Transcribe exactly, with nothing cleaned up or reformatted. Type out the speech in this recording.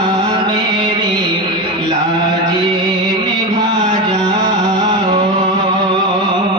मेरी लाज निभा जाओ।